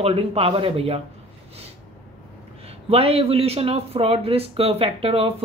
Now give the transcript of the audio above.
Tolerant power है भैया। Why evolution of fraud risk factor of